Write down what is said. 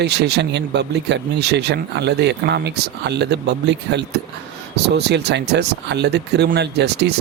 In public administration அல்லது economics அல்லது public health, social sciences அல்லது கிரிமினல் ஜஸ்டிஸ்.